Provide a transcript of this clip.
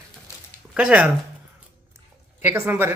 कसं आहे यार? एकच नंबर आहे.